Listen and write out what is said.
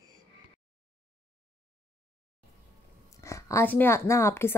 आज मैं ना आपके साथ।